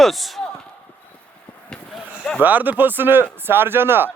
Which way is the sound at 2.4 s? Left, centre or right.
Right.